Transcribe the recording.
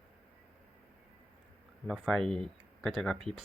แล้วไฟก็จะกระพริบ